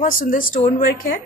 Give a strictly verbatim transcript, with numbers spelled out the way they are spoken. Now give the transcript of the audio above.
बहुत सुंदर stone work है।